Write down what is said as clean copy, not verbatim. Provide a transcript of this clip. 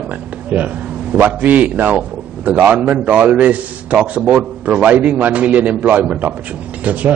Yeah. What we now, the government always talks about providing 1 million employment opportunities. That's right.